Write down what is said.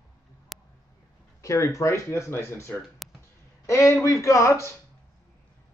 Carey Price, that's a nice insert. And we've got